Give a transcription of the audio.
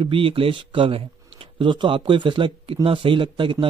भी ये क्लेश कर रहे हैं। तो दोस्तों आपको ये फैसला कितना सही लगता है, कितना